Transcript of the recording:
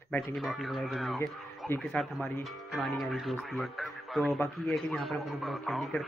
बैठेंगे, महफिल वगैरह जमाएंगे, जिनके साथ हमारी पुरानी यारी दोस्ती है। तो बाकी ये है कि यहाँ पर हम अपने ब्लॉग की एंडिंग करते।